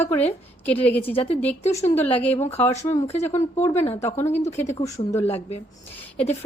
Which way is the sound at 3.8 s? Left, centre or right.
Left.